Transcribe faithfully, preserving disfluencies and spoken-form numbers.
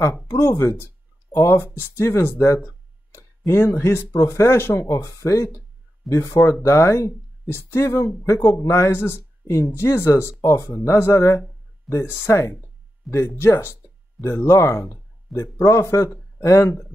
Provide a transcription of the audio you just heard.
Approved of Stephen's death. In his profession of faith before dying, Stephen recognizes in Jesus of Nazareth the Saint, the Just, the Lord, the Prophet, and